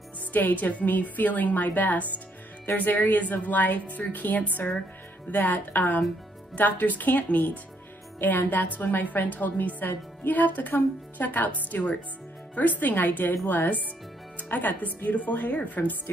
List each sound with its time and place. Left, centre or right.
0.3 s a woman's voice: left
14.3 s music: left
15.0 s a woman's voice: left